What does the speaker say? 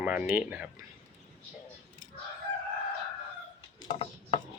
มาณนี้นะครับ